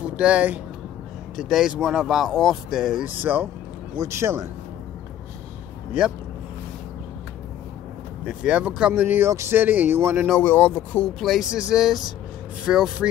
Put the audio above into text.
Day. Today's one of our off days, so we're chilling. Yep. If you ever come to New York City and you want to know where all the cool places is, feel free.